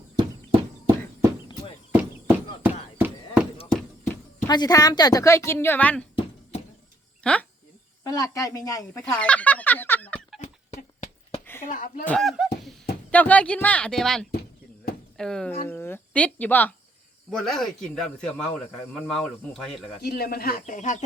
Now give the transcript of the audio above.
โอ้ย รอดตายไปแล้วเนาะ เฮาสิถามเจ้า เจ้าเคยกินอยู่ไอ้วัน ฮะ ไปลักไก่แม่ใหญ่ไปขาย กะลาบเลย เจ้าเคยกินมาเตวัน กินเลย เออ ติดอยู่บ่ บ่แล้วเคยกินได้เทื่อเมาแล้วก็มันเมาแล้วหมู่พาเฮ็ดแล้วก็ กินเลยมันฮากแตกฮาก